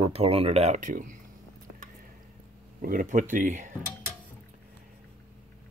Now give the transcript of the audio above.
We're pulling it out to. We're going to put the